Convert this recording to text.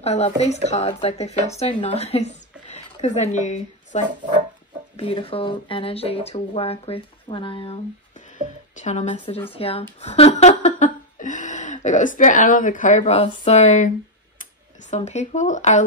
I love these cards, like they feel so nice because they're new. It's like beautiful energy to work with when I channel messages here. We got the spirit animal of the cobra. So some people are